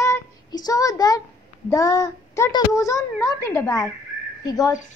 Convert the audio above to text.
He saw that the turtle was not in the bag. He got